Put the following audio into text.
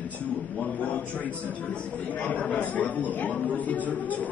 2 of One World Trade Center, the uppermost level of One World Observatory.